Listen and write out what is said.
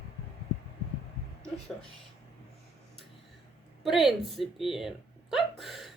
Ну що ж, в принципі, так.